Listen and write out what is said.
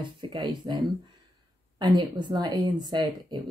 Forgave them. And it was like Ian said, it